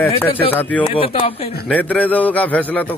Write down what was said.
अच्छे अच्छे साथियों को नेतृत्व का फैसला तो।